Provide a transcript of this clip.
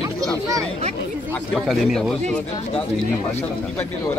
Pra academia hoje, treininho lá e vim pra cá.